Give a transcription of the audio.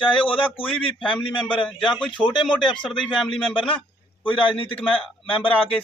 چاہے اوہدا کوئی وی فیملی ممبر جاں کوئی چھوٹے موٹے افسر دا ہی فیملی ممبر نا، کوئی راج نیتک ممبر آ کے۔